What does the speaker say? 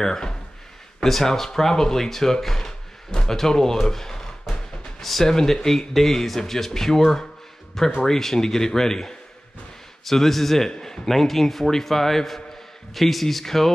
This house probably took a total of 7 to 8 days of just pure preparation to get it ready. So this is it, 1945 Casey's Co.